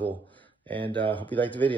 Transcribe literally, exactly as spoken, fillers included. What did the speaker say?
And uh, hope you like the video.